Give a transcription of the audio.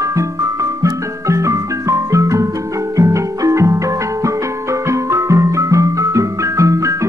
(no speech)